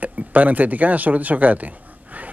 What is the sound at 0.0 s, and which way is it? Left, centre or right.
Speech, right.